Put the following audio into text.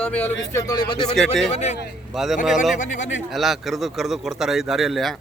Biscuit, ಬಾದಾಮಿ ಹಾಲು ಎಲ್ಲ ಕರೆದು ಕರೆದು ಕೊಡ್ತಾರೆ ಈ ದಾರಿಯಲ್ಲಿ.